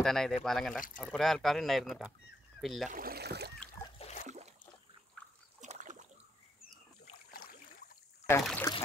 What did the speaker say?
ഇതേ പാലം കണ്ട അവിടെ കുറേ ആൾക്കാരുണ്ടായിരുന്നു കേട്ടോ, ഇപ്പം ഇല്ല.